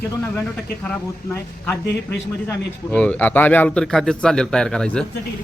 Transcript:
शक्यतो 99% खराब होत नाही. खाद्य हे फ्रेशमध्येच आम्ही एक्सपोर्ट. होय, आता आम्ही आलो तरी खाद्य चालेल तयार करायचं.